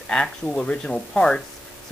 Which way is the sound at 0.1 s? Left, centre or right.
Centre.